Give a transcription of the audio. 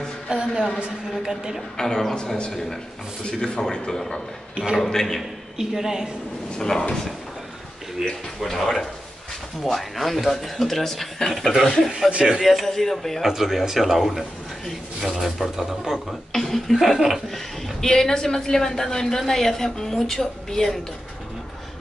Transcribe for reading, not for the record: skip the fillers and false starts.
¿A dónde vamos a Febe Cantero? Ahora vamos a desayunar, a nuestro sitio favorito de Ronda, la Rondeña. ¿Y qué hora es? Son las 11:10. Buena hora. Bueno, entonces otros días ha sido peor. Otros días ha sido a la 1. No nos importa tampoco, ¿eh? Y hoy nos hemos levantado en Ronda y hace mucho viento.